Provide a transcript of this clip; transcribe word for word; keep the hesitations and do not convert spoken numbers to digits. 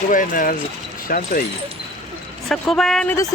ना आज शांत आहे. सक्कूबाई आणि दुसरी.